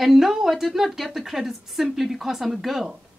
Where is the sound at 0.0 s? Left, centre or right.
Centre.